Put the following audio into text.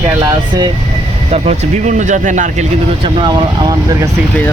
কেরালা আছে, তারপর হচ্ছে বিভিন্ন জাতের নারকেল কিন্তু হচ্ছে আপনারা আমাদের কাছ থেকে পেয়ে।